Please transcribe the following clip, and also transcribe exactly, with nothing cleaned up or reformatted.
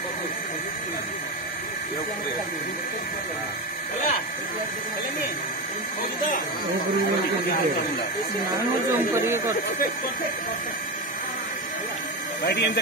ନା, ମୁଁ ଜୁମ୍ କରିକି କରୁଛି। ଭାଇ, ଟିକେ।